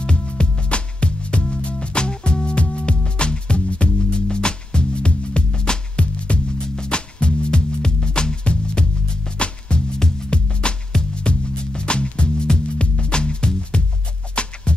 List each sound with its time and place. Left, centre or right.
0.0 s music: left
6.3 s music: left